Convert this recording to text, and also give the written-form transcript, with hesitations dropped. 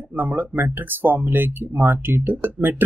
നമ്മൾ മെട്രിക്സ് ഫോമിലേക്ക് മാറ്റിയിട്ട്.